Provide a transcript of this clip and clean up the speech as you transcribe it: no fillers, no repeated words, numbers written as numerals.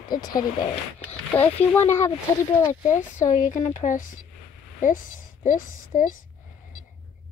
A teddy bear. So if you want to have a teddy bear like this, so you're gonna press this, this, this.